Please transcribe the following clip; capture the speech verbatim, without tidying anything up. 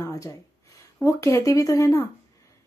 आ जाए। वो कहते भी तो है ना।